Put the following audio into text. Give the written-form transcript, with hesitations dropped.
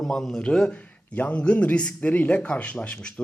Ormanları yangın riskleriyle karşılaşmış.